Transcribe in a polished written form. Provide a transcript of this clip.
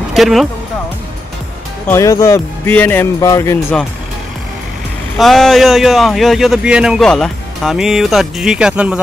के अरे? यो त बिएनएम बार्गेन्स। यो त बिएनएमको होला। हामी उता डिक्याथलनमा।